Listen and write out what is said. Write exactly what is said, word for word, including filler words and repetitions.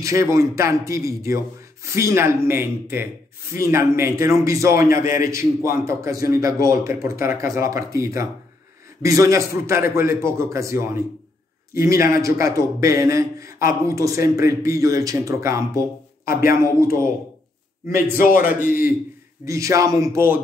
Dicevo in tanti video, finalmente, finalmente non bisogna avere cinquanta occasioni da gol per portare a casa la partita, bisogna sfruttare quelle poche occasioni. Il Milan ha giocato bene, ha avuto sempre il piglio del centrocampo, abbiamo avuto mezz'ora di, diciamo, un po'